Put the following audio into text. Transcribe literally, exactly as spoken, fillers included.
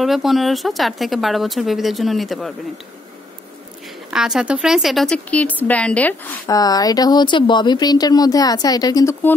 পড়বে পনেরোশো, চার থেকে বারো বছর বেবিদের জন্য নিতে পারবেন এটা। আচ্ছা, তো ফ্রেন্ডস, এটা হচ্ছে কিডস ব্র্যান্ডের, এটা হচ্ছে ববি প্রিন্টের মধ্যে আছে। এটা কিন্তু কোন